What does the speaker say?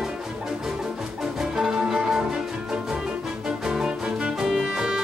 (no speech)